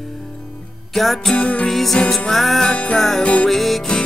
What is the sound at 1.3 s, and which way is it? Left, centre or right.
Music, left.